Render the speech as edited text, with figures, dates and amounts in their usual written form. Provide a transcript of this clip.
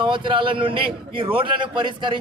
సంవత్సరాల నుండి ఈ రోడ్లను.